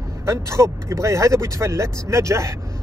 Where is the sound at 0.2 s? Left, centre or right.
Right.